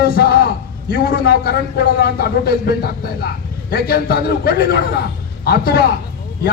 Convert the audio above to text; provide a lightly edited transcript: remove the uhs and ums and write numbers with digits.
ಸಹ ಇವರು ನಾವು ಕರೆಂಟ್ ಕೊಡಲ್ಲ ಅಂತ ಅಡ್ವರ್ಟೈಸ್ಮೆಂಟ್ ಆಗ್ತಾ ಇಲ್ಲ. ಯಾಕೆ ಅಂತ ಅಂದ್ರೆ ಕೊಡ್ಲಿ ನೋಡೋಣ. ಅಥವಾ.